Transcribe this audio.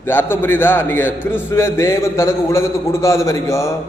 இது அர்த்தம் புரியுதா? நீங்க கிறிஸ்துவே தேவன் தனக்கு உலகத்துக்கு கொடுக்காத வரைக்கும்.